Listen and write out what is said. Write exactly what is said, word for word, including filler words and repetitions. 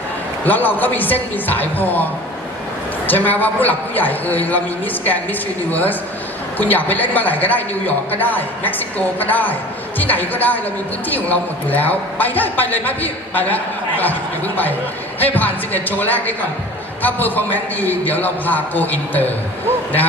แล้วเราก็มีเส้นมีสายพอ ใช่ไหมว่าผู้หลักผู้ใหญ่เอ่ยเรามีมิสแกรนด์มิสยูนิเวิร์สคุณอยากไปเล่นเมื่อไหร่ก็ได้นิวยอร์กก็ได้เม็กซิโกก็ได้ ที่ไหนก็ได้เรามีพื้นที่ของเราหมดอยู่แล้ว ไปได้ไปเลยไหมพี่ไปแล้วไปอย่าเพิ่งไป ให้ผ่าน สิบเอ็ด โชว์แรกนี้ก่อน ถ้า performance ดี เดี๋ยวเราพา go inter นะฮะ